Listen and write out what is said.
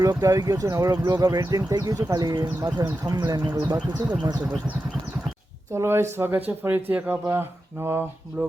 Blog તો આવી ગયો છે ને ઓલો બ્લોગ આપણે એડિટિંગ થઈ ગયું છે, ખાલી માથે થંબનેલ ને બધું બાકી છે, તો મળશે પછી. ચાલો ભાઈ, સ્વાગત છે ફરીથી એક આપણા નવા બ્લોગ.